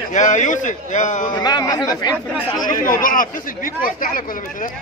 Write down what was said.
يا يوسف يا جماعة ما إحنا دافعين فلوس. شوف موضوع هتصل بيك وافتح لك ولا مش.